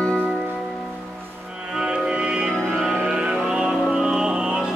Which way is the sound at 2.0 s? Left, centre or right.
Centre.